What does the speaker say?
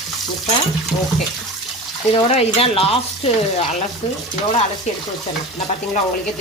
இப்போ ஓகே, இதோட இதான் லாஸ்ட்டு அலசு. இதோட அலசி எடுத்து வச்சிடலாம். இந்த பார்த்தீங்களா, உங்களுக்கே.